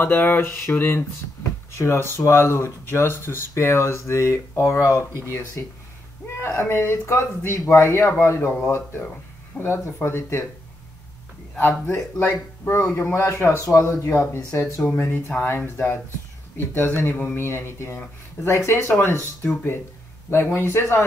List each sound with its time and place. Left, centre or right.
0.0 s speech: left
11.9 s speech: left
20.2 s speech: left